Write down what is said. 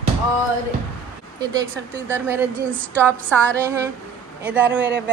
और ये देख सकते हो इधर मेरे जीन्स टॉप सारे हैं, इधर मेरे।